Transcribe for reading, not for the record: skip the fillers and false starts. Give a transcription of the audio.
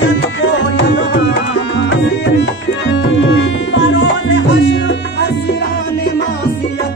बरोज़ हश्र असीरान मासियत।